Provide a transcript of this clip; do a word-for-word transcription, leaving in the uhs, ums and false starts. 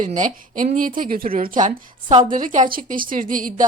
Emniyete götürürken saldırı gerçekleştirdiği iddia